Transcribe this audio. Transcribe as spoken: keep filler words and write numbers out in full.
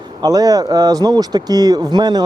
Але е, знову ж таки, в мене.